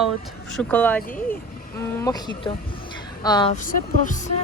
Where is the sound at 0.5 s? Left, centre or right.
Centre.